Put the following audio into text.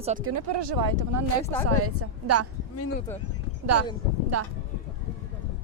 Не переживайте, вона не Ось так? кусається. Да, Минута. Да. Хвилинку. Да.